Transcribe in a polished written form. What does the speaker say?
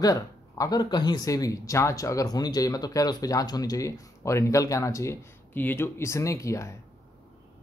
अगर कहीं से भी जांच अगर होनी चाहिए, मैं तो कह रहा हूँ उस पर जांच होनी चाहिए और ये निकल के आना चाहिए कि ये जो इसने किया है।